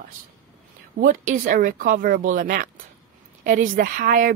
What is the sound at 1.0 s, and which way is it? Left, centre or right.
Speech, right.